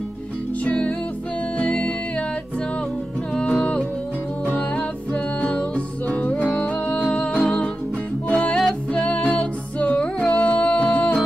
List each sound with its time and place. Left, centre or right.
0.7 s music: left
3.3 s music: centre
5.1 s music: left
7.3 s music: centre